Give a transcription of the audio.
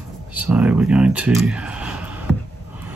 So we're going to